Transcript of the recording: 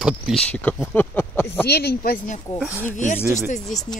Подписчиков. Зелень Поздняков. Не верьте, что здесь нет.